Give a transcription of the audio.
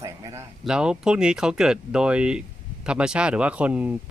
แสงไม่ได้ แล้วพวกนี้เขาเกิดโดยธรรมชาติหรือว่าคน